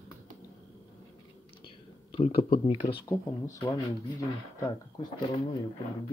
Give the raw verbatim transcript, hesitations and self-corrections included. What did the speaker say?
Только под микроскопом мы с вами увидим. Так, какой стороной я подрубил.